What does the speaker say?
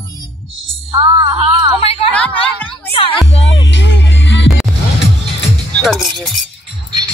Oh my God. कर लीजिए।